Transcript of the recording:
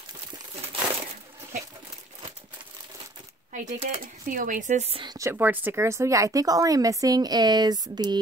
Okay. I did get the Oasis chipboard sticker. So yeah, I think all I'm missing is the